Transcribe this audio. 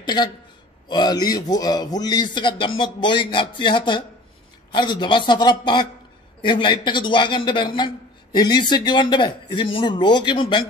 එකක් full lease එකක් දැම්මොත් බෝයින් 707, හරිද, දවස් 4ක් 5ක් ඒ ෆ්ලයිට් එක දුවා ගන්න බැරි නම් ඒ ලීස් එක ගෙවන්න බෑ. ඉතින් මුළු ලෝකෙම බැංකු.